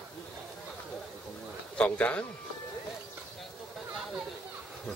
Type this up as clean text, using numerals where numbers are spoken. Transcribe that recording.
กองกลาง